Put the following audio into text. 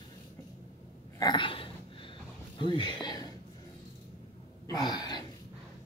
Hui.